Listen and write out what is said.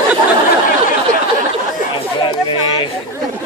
אבל.